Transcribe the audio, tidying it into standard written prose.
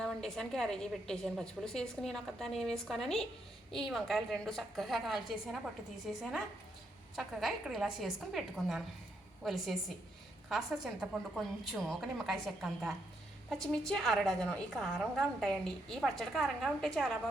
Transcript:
వండేసాను, carriage పెట్టేసాను. పచ్చిపులుసు వేసుకుని నేను ఒకదాన్ని ఏం వేసుకోనని ఈ వంకాయలు రెండు చక్కగా కాల్చేసానా, పట్టు తీసేసానా, చక్కగా ఇక్కడ ఇలా చేసుకుని పెట్టుకున్నాను. ఒలిసేసి కాస్త చింతపండు కొంచెం, ఒక నిమ్మకాయ చెక్క అంత, పచ్చిమిర్చి అర డజను. ఈ కారంగా ఉంటాయండి. ఈ పచ్చడి కారంగా ఉంటే చాలా.